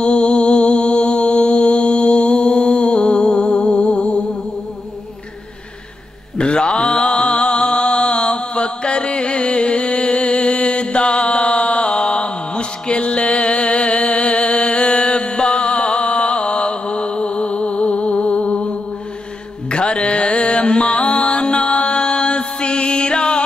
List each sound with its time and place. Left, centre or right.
0.0 s a sound: left
0.4 s music: left
6.3 s mantra: left
13.7 s music: left
19.7 s mantra: left